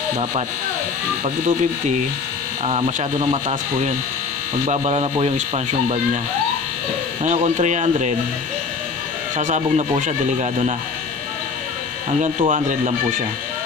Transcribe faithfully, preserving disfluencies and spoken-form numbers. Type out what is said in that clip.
Dapat. Pag two fifty, uh, masyado nang mataas po yun. Magbabara na po yung expansion valve niya. Ngayon kung three hundred, sasabog na po siya, delikado na. Hanggang two hundred lang po siya.